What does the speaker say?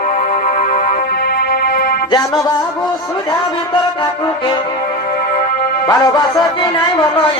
জানো বাবু সুঝাবি তোর কাকুকে, ভালোবাসো কি নাই বলো।